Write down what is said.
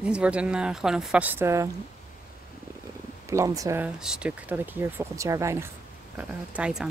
Dit wordt gewoon een vaste plantenstuk dat ik hier volgend jaar weinig tijd aan.